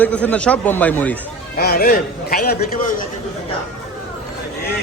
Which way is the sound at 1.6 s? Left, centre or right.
Left.